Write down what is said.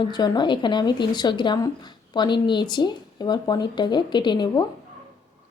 জন্য এখানে আমি 300 গ্রাম পনির নিয়েছি। এবার পনিরটাকে কেটে নেব।